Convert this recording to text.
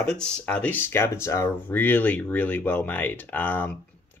These scabbards are really, really well made.